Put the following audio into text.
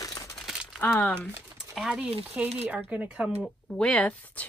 Addie and Katie are going to come with.